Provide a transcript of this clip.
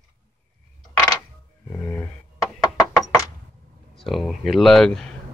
So your lug.